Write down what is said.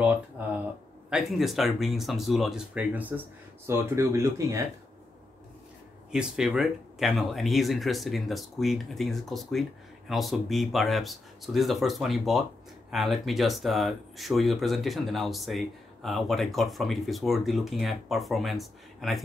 Brought, I think they started bringing some Zoologist fragrances. So today we'll be looking at his favorite, Camel, and he's interested in the squid. I think it's called squid, and also bee perhaps. So this is the first one he bought. Let me just show you the presentation, then I'll say what I got from it, if it's worthy looking at, performance. And I think